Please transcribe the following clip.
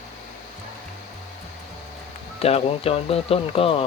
จากวงจรเบื้องต้นก็